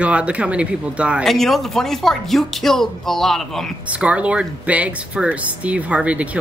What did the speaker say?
God, look how many people died. And you know the funniest part? You killed a lot of them. Scarlxrd begs for Steve Harvey to kill